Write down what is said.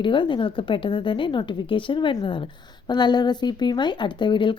വീഡിയോകൾ നിങ്ങൾക്ക് പെട്ടെന്ന് തന്നെ നോട്ടിഫിക്കേഷൻ വരുന്നതാണ്. അപ്പോൾ നല്ല റെസിപ്പിയുമായി അടുത്ത വീഡിയോയിൽ.